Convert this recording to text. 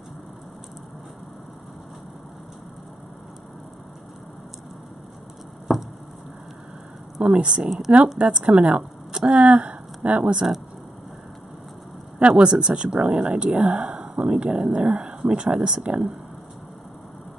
Let me see. Nope, that's coming out. That wasn't such a brilliant idea. Let me get in there. Let me try this again.